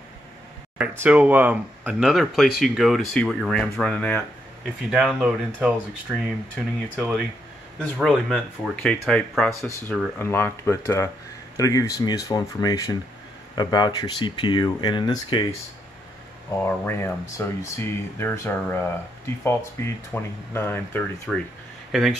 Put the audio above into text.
All right, so another place you can go to see what your RAM's running at, if you download Intel's Extreme Tuning Utility, this is really meant for K-type processors are unlocked, but it'll give you some useful information about your CPU, and in this case, our RAM. So you see there's our default speed, 2933. Hey, thanks.